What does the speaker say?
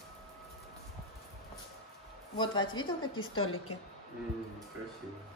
Вот, Вать, видел, какие столики? Красиво.